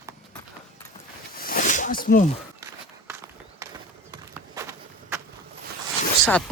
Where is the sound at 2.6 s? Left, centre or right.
Centre.